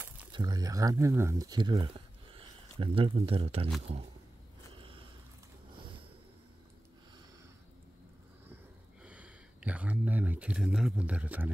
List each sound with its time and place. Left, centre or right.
0.3 s speech: centre
4.7 s a sound: right
9.0 s speech: centre